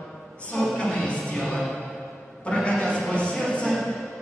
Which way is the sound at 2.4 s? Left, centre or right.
Left.